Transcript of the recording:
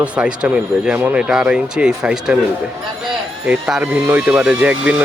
সাইজটা মিলবে, যেমন এটা 2.5 ইঞ্চি, এই সাইজটা মিলবে। এই তার ভিন্ন হইতে পারে, জ্যাক ভিন্ন।